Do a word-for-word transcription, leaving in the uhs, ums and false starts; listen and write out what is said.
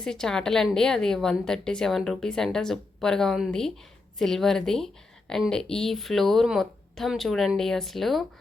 చాటలండి, అది one thirty seven rupees అంట. సూపర్గా ఉంది సిల్వర్ది. అండ్ ఈ ఫ్లోర్ మొత్తం చూడండి అసలు.